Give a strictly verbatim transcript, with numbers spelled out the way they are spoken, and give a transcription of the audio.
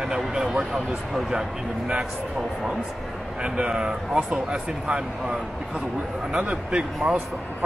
And uh, we're gonna work on this project in the next twelve months. And uh, also at the same time, uh, because we, another big milestone.